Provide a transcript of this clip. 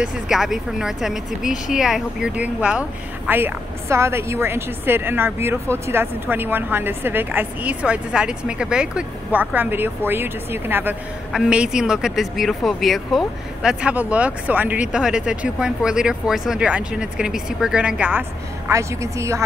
This is Gabby from Northside Mitsubishi. I hope you're doing well. I saw that you were interested in our beautiful 2021 Honda Civic SE, so I decided to make a very quick walk around video for you just so you can have an amazing look at this beautiful vehicle. Let's have a look. So underneath the hood, it's a 2.4 liter four-cylinder engine. It's going to be super good on gas. As you can see, you have